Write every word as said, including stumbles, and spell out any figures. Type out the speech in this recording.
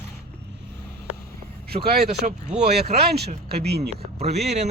Шукаєте, щоб було як раніше, кабінник, провірений.